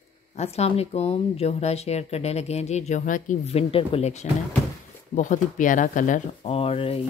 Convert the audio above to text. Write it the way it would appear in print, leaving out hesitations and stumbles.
अस्सलाम वालेकुम। जोहरा शेयर करने लगे हैं जी। जोहरा की विंटर कलेक्शन है, बहुत ही प्यारा कलर और।